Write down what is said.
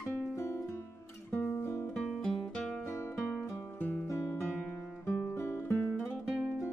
(no speech)